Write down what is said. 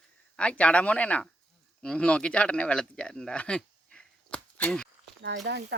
ആ ചാടാൻ പോണേനാ. നോക്കി ചാടണേ, വെള്ളത്തിൽ ചാടണ്ട. ഇതാണ്.